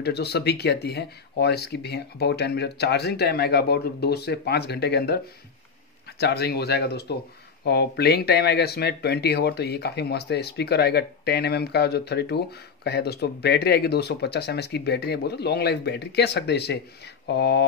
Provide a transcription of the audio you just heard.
जो सभी की आती है और इसकी भी है about 10 metre. Charging time आएगा अबाउट 2 से 5 घंटे के अंदर चार्जिंग हो जाएगा दोस्तों। और प्लेइंग टाइम आएगा इसमें 20 आवर, तो ये काफ़ी मस्त है। स्पीकर आएगा 10 mm का जो 32 का है दोस्तों। बैटरी आएगी 250 mAh की बैटरी है, बहुत long life battery कह सकते हैं इसे। और।